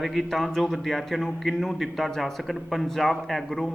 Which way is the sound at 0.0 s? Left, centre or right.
Centre.